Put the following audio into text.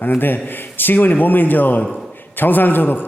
하는데 지금은 몸이 이제 정상적으로.